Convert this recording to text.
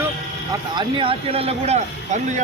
అన్ని ఆర్టీలలో కూడా పనులు.